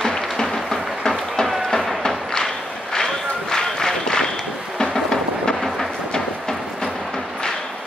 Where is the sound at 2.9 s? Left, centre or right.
Left.